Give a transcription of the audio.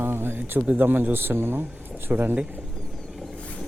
చూపిద్దామని చూస్తున్నాను, చూడండి.